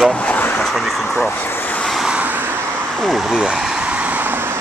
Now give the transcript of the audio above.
On, that's when you can cross. Oh dear.